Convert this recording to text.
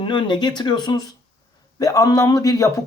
Önüne getiriyorsunuz ve anlamlı bir yapı.